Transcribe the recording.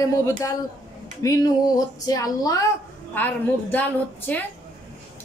মুবদাল মিনহু হচ্ছে আল্লাহ, আর মুবদাল হচ্ছে।